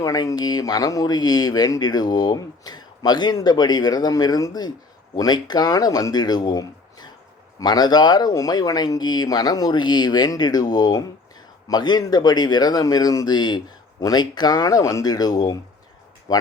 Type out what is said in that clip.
வணங்கி மனமுருகி வேண்டிடுவோம். மகிழ்ந்தபடி விரதமிருந்து உனைக்காண வந்திடுவோம். மனதார உமை வணங்கி மனமுருகி வேண்டிடுவோம். மகிழ்ந்தபடி விரதமிருந்து உனைக்காண வந்திடுவோம்.